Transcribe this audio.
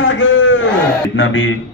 जितना भी।